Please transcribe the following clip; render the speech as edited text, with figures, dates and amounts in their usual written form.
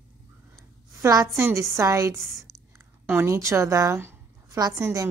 Flatten the sides on each other, flatten them.